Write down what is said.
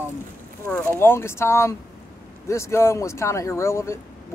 For a longest time, this gun was kind of irrelevant.